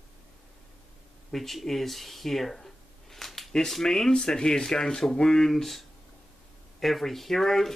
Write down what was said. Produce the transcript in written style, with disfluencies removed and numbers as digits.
which is here. This means that he is going to wound every hero.